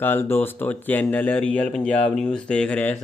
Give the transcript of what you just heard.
کل دوستو، channel real Punjab news دیکھ رہے۔